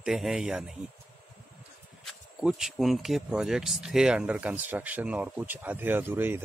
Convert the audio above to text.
हैं या नहीं। कुछ उनके प्रोजेक्ट्स थे अंडर कंस्ट्रक्शन और कुछ आधे अधूरे।